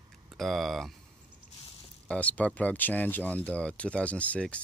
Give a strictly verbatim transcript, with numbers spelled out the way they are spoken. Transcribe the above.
Uh, a spark plug change on the two thousand six.